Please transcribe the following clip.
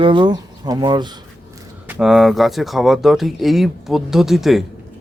গেল আমার গাছে খাবার দেওয়া। ঠিক এই পদ্ধতিতে।